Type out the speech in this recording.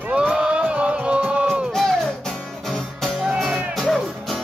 Oh, oh, oh.